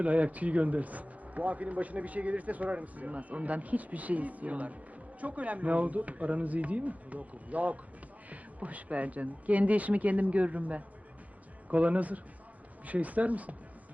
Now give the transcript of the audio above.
Ayakçıyı göndersin. Bu Afi'nin başına bir şey gelirse sorarım size. Olmaz, ondan hiçbir şey isteyemem. Çok önemli. Ne oldu? Aranız iyi değil mi? Yok, yok. Boş ver canım. Kendi işimi kendim görürüm ben. Kolan hazır. Bir şey ister misin?